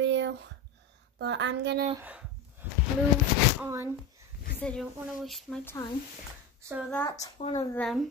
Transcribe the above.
Video, but I'm gonna move on because I don't want to waste my time. So that's one of them.